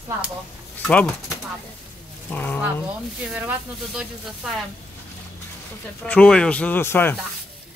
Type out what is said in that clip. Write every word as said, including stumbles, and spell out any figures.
Slabo. Slabo? Slabo. A. Slabo. Oni će verovatno da dođu za sajam. Ko se prodaju. Čuvaju se za sajam. Da.